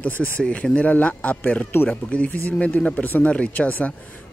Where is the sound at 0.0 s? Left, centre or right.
Left.